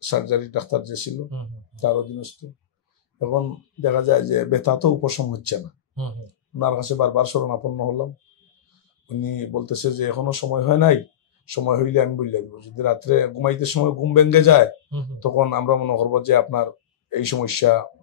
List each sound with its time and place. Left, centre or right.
0.0 s speech: left
3.8 s speech: left
9.2 s speech: left